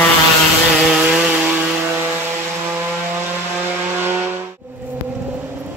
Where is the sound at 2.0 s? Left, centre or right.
Right.